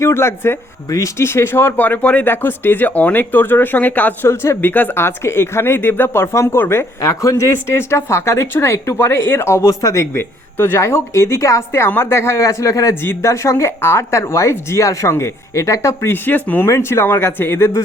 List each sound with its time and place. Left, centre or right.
0.0 s speech: left
0.9 s speech: left
1.2 s speech: left
4.3 s speech: left
7.0 s speech: left
12.9 s speech: left
16.1 s speech: left